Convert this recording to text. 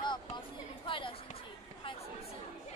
保持愉快的心情和舒适。